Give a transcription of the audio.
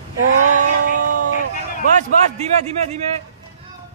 ओ बस बस, धीमे धीमे धीमे।